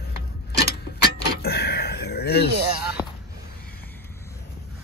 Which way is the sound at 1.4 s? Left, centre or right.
Left.